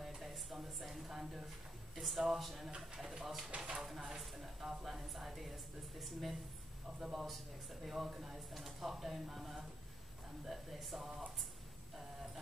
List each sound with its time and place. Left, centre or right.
0.0 s a sound: centre
2.0 s a woman's voice: centre
3.5 s speech: right
3.8 s a woman's voice: centre
7.0 s a woman's voice: centre